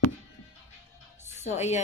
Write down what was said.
So, ayan.